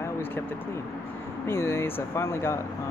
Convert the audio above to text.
I always kept it clean. Anyways, I finally got